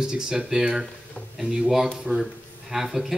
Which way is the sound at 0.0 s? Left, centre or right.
Right.